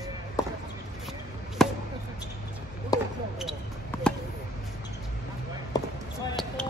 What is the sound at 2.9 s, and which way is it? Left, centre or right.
Basketball bounce, centre.